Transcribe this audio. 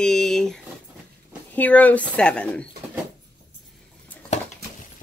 The Hero 7.